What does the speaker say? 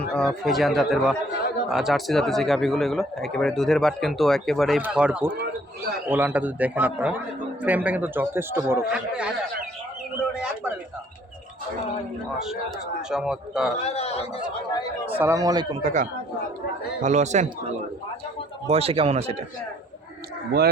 Friesian জাতের বা jersey জাতের যে গাভীগুলো, এগুলো একেবারে দুধের বাট কিন্তু একেবারেই ভরপুর। ওলানটা যদি দেখেন আপনারা, ফ্রেমটা কিন্তু যথেষ্ট বড় ফ্রেম। চমৎকার। সালামু আলাইকুম কাকা, ভালো আছেন? বয়সে কেমন আছে এটা? বয়স।